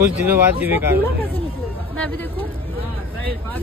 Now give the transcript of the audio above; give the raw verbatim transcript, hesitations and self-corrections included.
कुछ दिनों बाद ये बेकार हो जाएगा। मैं भी देखूं।